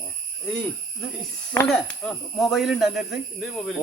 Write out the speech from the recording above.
ഈ ഇത് നോക്കേ, മൊബൈലുണ്ട് എന്റെ അടുത്ത്. മൊബൈൽ.